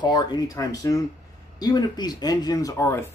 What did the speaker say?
Car anytime soon. Even if these engines are a